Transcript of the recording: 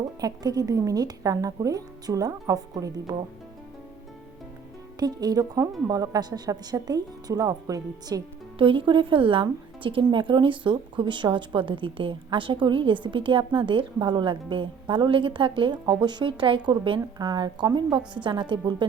1 থেকে 2 মিনিট রান্না করে চুলা অফ করে দিব। ঠিক এইরকম বলক আসার সাথে সাথেই চুলা অফ করে দিচ্ছি। তৈরি করে ফেললাম chicken macaroni soup খুবই সহজ পদ্ধতিতে। আশা করি রেসিপিটি আপনাদের ভালো লাগবে। ভালো লেগে থাকলে অবশ্যই ট্রাই করবেন আর কমেন্ট বক্সে জানাতে ভুলবেন।